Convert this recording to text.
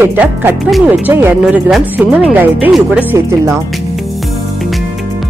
Cut பண்ணி வச்ச 200 gram சின்ன வெங்காயத்தை இது கூட சேர்த்துடலாம்.